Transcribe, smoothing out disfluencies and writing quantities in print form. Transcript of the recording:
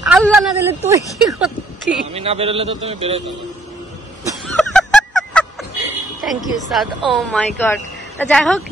আল্লাহ না দিলে তুই কি করতি? আমি না বেরোলে তো তুমি বেরোতে না। Thank you Saad. Oh my God. যাই হোক।